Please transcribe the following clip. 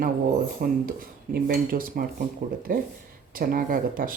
ನಾವು ಒಂದು ನಿಂಬೆಹಣ್ಣು ಜ್ಯೂಸ್ ಮಾಡ್ಕೊಂಡು ಕುಡಿದ್ರೆ ಚೆನ್ನಾಗಾಗುತ್ತೆ.